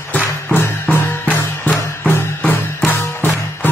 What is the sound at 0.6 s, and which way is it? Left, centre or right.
Music, left.